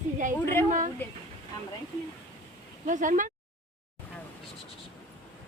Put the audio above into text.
ઉડરે ઉડે. આમ રાખીને. બસ હનુમાન.